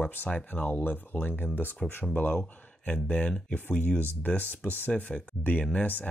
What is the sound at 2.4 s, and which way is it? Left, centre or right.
Speech, left.